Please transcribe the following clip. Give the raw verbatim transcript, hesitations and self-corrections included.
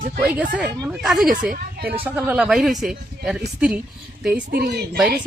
যে কই গেছে, মানে কাজে গেছে। তাহলে সকালবেলা বাইর হয়েছে এর স্ত্রী, তো স্ত্রী বাইরে।